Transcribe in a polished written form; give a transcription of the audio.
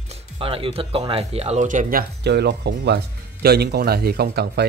Bác nào yêu thích con này thì alo cho em nha. Chơi loa khủng và chơi những con này thì không cần phải.